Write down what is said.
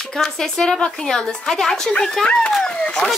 Çıkan seslere bakın yalnız. Hadi açın tekrar. Şuna.